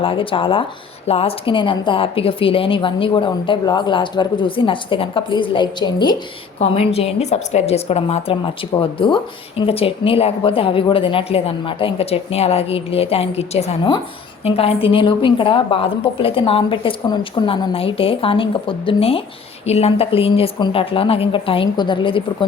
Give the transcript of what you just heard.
అలాగే చాలా లాస్ట్కి నేను ఎంత హ్యాపీగా ఫీల్ అయ్యాను, ఇవన్నీ కూడా ఉంటాయి. బ్లాగ్ లాస్ట్ వరకు చూసి నచ్చితే కనుక ప్లీజ్ లైక్ చేయండి, కామెంట్ చేయండి, సబ్స్క్రైబ్ చేసుకోవడం మాత్రం మర్చిపోవద్దు. ఇంకా చట్నీ లేకపోతే అవి కూడా తినట్లేదు అనమాట. ఇంకా చట్నీ అలాగే ఇడ్లీ అయితే ఆయనకి ఇచ్చేసాను. ఇంకా ఆయన తినేలోపు ఇక్కడ బాదం పప్పులు అయితే నానబెట్టేసుకొని ఉంచుకున్నాను నైటే. కానీ ఇంకా పొద్దున్నే ఇల్లంతా క్లీన్ చేసుకుంటే అట్లా నాకు ఇంకా టైం కుదరలేదు. ఇప్పుడు.